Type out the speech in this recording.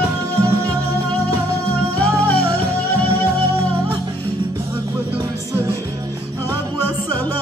Agua dulce, agua salada.